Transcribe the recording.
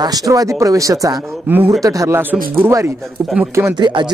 राष्ट्रवादी प्रवेशाचा मुहूर्त ठरला असून गुरुवारी उपमुख्यमंत्री अजित